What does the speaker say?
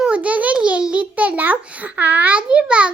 முதலில் எழுத்தெல்லாம் ஆதி.